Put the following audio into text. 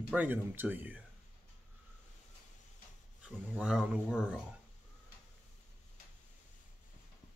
Bringing them to you from around the world.